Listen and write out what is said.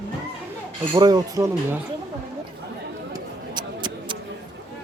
Buraya oturalım ya.